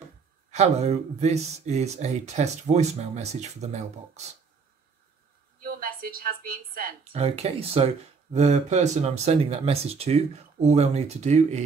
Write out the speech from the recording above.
Hello, this is a test voicemail message for the mailbox. Your message has been sent. Okay, so the person I'm sending that message to, all they'll need to do